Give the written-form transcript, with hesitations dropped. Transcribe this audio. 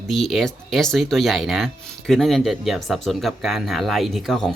Ds S ตัวนี้ตัวใหญ่นะ คือนักเรียนจะอย่าสับสนกับการหา line integral ของ